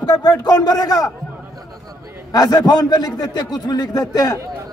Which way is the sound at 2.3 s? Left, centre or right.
Left.